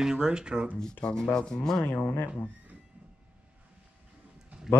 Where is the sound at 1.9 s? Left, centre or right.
Left.